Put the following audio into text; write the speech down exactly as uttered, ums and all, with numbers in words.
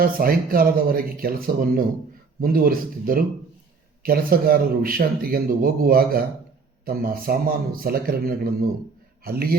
ಸಾಯಂಕಾಲದವರೆಗೆ ಕೆಲಸವನ್ನು ಮುಂದುವರಿಸುತ್ತಿದ್ದರು. ಕೆಲಸಗಾರರು ವಿಶ್ರಾಂತಿಗೆಂದು ಹೋಗುವಾಗ ತಮ್ಮ ಸಾಮಾನು ಸಲಕರಣೆಗಳನ್ನು ಅಲ್ಲಿಯೇ.